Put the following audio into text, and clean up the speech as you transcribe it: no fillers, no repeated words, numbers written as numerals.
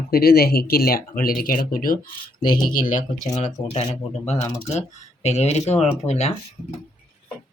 കുരു ദഹിക്കില്ല, വെള്ളരിക്കയുടെ കുരു ദഹിക്കില്ല. കൊച്ചുങ്ങളെ കൂട്ടാനെ കൂട്ടുമ്പോൾ നമുക്ക് വലിയവർക്ക് കുഴപ്പമില്ല.